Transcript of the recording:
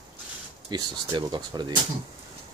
Isus, tebo kak smrdi.